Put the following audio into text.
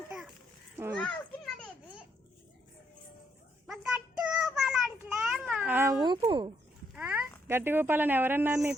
ఊపు గట్టిగా ఊపాలని ఎవరన్నారు?